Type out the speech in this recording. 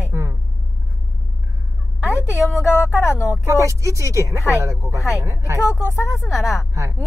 うん。あえて読む側からのこれ一意見やね、これはここからね。はい。教訓を探すなら、